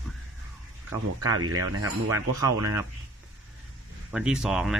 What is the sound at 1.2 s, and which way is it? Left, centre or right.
Speech, right.